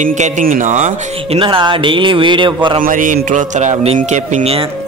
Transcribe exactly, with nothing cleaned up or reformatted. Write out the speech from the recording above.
கேட்டிங்கன்னா, என்னடா daily video போடுற மாதிரி இன்ட்ரோ தர அப்படின்னு கேட்பீங்க.